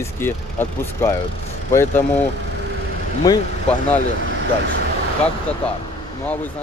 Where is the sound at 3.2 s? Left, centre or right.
Centre.